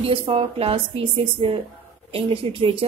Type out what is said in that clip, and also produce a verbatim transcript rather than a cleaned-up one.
Videos for class P six English literature.